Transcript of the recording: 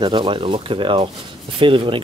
I don't like the look of it all. The feel of it when it